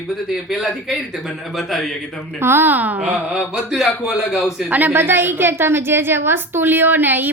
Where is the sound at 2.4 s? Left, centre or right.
Right.